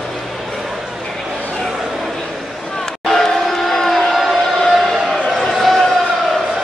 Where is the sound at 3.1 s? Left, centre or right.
Centre.